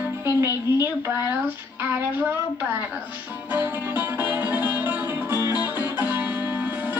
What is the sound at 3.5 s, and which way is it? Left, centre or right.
Music, right.